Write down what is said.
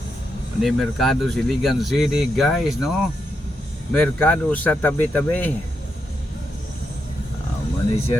Ni merkado Iligan City, guys, no? Merkado sa tabi-tabi. Mo ni siya.